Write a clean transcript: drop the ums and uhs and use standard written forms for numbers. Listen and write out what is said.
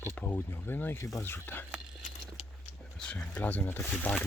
Popołudniowy, no i chyba zrzuta. Zobaczyłem, wlazłem na takie bagno.